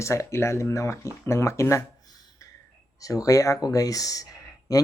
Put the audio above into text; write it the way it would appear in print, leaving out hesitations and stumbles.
Sa ilalim ng makina. So kaya ako guys, yan.